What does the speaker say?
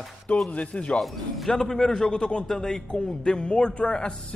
Todos esses jogos. Já no primeiro jogo eu tô contando aí com o The Mortuary.